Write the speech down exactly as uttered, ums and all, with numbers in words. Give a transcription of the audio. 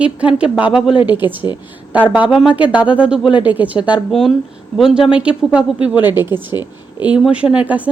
শাকিব খানকে বাবা বলে ডেকেছে, তার বাবা মাকে দাদা দাদু বলে ডেকেছে, তার বোন বোন জামাইকে ফুপা ফুপি বলে ডেকেছে। এই ইমোশনের কাছে।